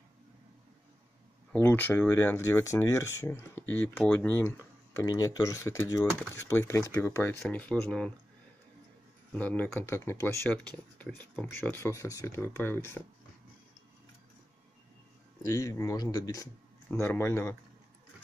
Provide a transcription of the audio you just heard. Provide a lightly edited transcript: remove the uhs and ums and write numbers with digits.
Лучший вариант сделать инверсию и под ним поменять тоже светодиоды. Дисплей, в принципе, выпаивается несложно, он на одной контактной площадке, то есть с помощью отсоса все это выпаивается. И можно добиться нормального.